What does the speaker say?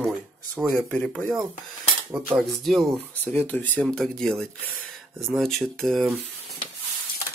Свой я перепаял. Вот так сделал. Советую всем так делать. Значит,